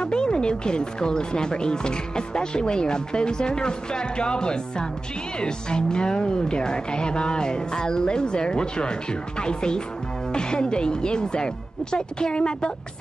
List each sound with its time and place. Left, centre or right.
0.0 s speech: left